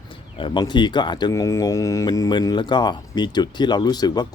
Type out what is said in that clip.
บางทีก็อาจจะงงๆมึนๆ แล้วก็มีจุดที่เรารู้สึกว่า